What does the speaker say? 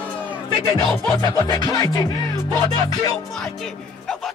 Você entendeu? Vou ser consequente. Foda-se o mic. Eu vou.